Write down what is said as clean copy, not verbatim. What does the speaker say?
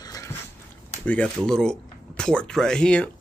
We got the little port right here.